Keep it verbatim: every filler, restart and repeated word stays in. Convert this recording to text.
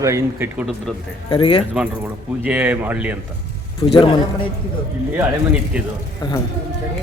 ಹಿಂದೆ ಕಟ್ಕೊಟ್ಟಿದ್ರಂತೆ. ಯಾರಿಗೆ? ಯಜಮಾನ್ರುಗಳು ಪೂಜೆ ಮಾಡಲಿ ಅಂತ. ಪೂಜಾರ್ ಮನೆ. ಇಲ್ಲಿ ಹಳೆ ಮನೆ ಇತ್ತಿದ್ದು. ಹಾಂ.